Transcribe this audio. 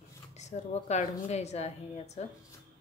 सर्व काढून घ्यायचं आहे याचं.